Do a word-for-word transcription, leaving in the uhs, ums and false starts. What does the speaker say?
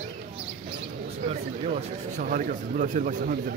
Süpersin. Yavaş yavaş. Harikasın. Bırak şöyle başla. Ha, güzel.